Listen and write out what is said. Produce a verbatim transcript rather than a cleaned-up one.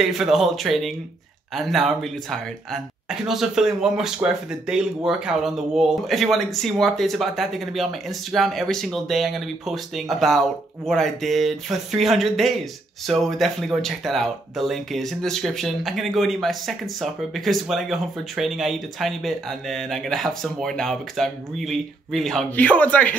For the whole training, and now I'm really tired. And I can also fill in one more square for the daily workout on the wall. If you want to see more updates about that, they're gonna be on my Instagram. Every single day I'm gonna be posting about what I did for three hundred days. So definitely go and check that out. The link is in the description. I'm gonna go and eat my second supper because when I go home for training, I eat a tiny bit, and then I'm gonna have some more now because I'm really, really hungry. Yo, what's up guys?